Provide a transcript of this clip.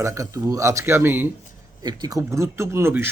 বারাকাতুহু। আজকে আমি একটি খুব গুরুত্বপূর্ণ বিষয়।